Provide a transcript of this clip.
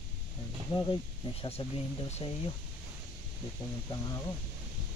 Sabi, bakit? May sasabihin daw sa iyo. Di pumunta nga ako.